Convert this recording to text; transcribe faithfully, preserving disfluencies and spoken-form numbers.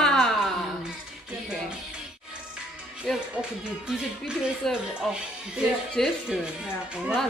Ah, okay. Ja, auch die, diese Video ist äh, auch sehr, sehr schön. Ja. Wow.